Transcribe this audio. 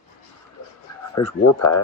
There's Warpath.